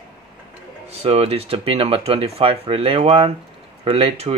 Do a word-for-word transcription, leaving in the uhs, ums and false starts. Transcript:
So this is the pin number twenty-five, relay one, relay two.